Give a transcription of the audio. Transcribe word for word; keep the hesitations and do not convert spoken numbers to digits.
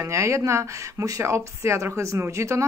nie? Jedna mu się opcja trochę znudzi, to na